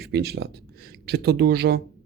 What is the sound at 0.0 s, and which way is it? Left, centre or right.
Speech, right.